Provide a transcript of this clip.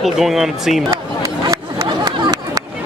Going on, it seems.